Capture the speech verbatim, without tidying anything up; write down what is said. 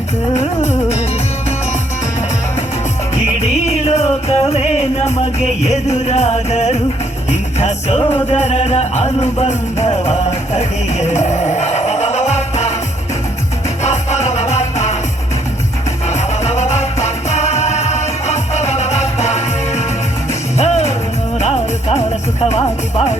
ಇಡೀ ಲೋಕವೇ ನಮಗೆ ಎದುರಾದರು ಇಂಥ ಸೋದರರ ಅನುಬಂಧವ ತಡೆಯರು. ಹೋ, ನೂರಾರು ಕಾಲ ಸುಖವಾಗಿ ಬಾಳು.